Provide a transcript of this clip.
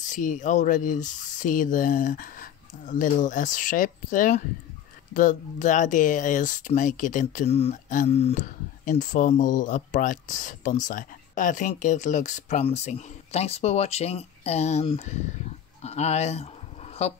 Already see the little S shape there. The idea is to make it into an informal upright bonsai. I think it looks promising. Thanks for watching, and I hope.